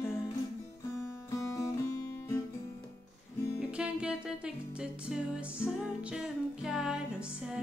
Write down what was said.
You can get addicted to a certain kind of.